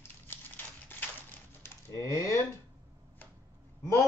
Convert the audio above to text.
And